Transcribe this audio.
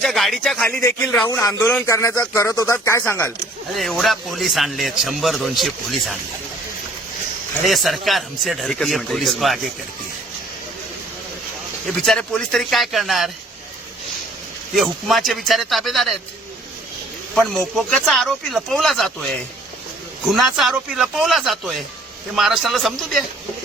गाडीच्या खाली देखील राहून आंदोलन करण्याचा करत होतात, काय सांगाल? अरे, एवढा पोलीस आणले, 100-200 पोलीस आणले. अरे, सरकार हमसे डरती है, पुलिस को आगे करती है. हे बिचारे पोलीस तरी काय करणार? हे हुकमाचे बिचारे ताबेदार आहेत. पण मोकोकाचा आरोपी लपवला जातोय, खुनाचा आरोपी लपवला जातोय, हे महाराष्ट्राला समजू द्या.